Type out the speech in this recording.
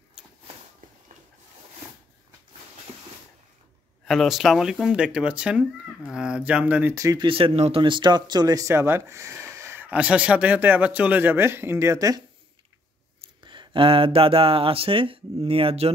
Hello, আসসালামু আলাইকুম। দেখতে পাচ্ছেন জামদানি থ্রি পিসের নতুন স্টক চলে এসছে, আবার আসার সাথে সাথে আবার চলে যাবে ইন্ডিয়াতে। দাদা আসে নেওয়ার জন্য।